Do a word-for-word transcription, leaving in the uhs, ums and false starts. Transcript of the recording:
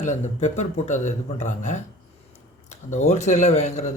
அந்த பெப்பர் போட்டு அதை இது பண்ணுறாங்க. அந்த ஹோல்சேலாக வாங்குறது.